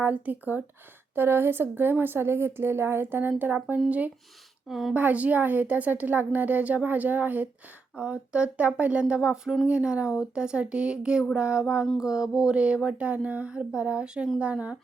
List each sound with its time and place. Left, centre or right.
0.0 s a woman's voice: right
4.7 s a woman's voice: centre
4.9 s a woman's voice: right
7.9 s a woman's voice: centre